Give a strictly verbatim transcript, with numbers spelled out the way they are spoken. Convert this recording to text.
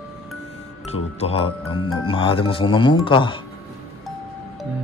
ちょっとは、あんま、まあでもそんなもんか。